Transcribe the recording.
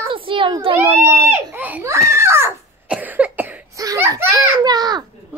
To see on them online. Camera.